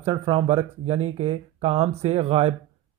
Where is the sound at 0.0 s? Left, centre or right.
Right.